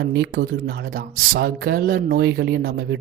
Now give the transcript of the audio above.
நீக்குவதனால தான் சகல நோய்களையும் நம்ம விட்டு.